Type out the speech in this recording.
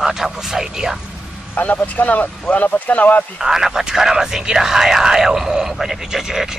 Atakusaidia. Anapatikana wapi? Anapatikana mazingira haya haya humu humu kwenye kijiji hiki.